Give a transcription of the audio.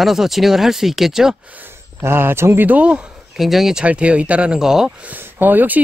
나눠서 진행을 할 수 있겠죠. 아, 정비도 굉장히 잘 되어 있다라는 거. 역시.